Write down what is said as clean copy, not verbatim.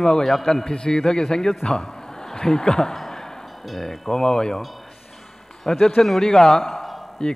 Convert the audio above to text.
하고 약간 비슷하게 생겼어. 그러니까 예, 고마워요. 어쨌든 우리가 이